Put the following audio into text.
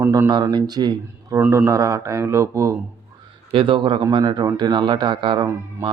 11:30 నుంచి 2:30 ఆ టైంలోపు ఏదో ఒక రకమైనటువంటి నల్లటి ఆకారం మా.